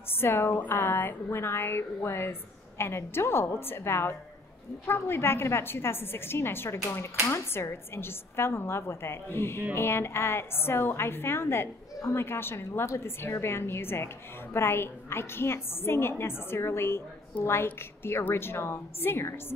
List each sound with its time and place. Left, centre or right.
0.1 s a woman's voice: left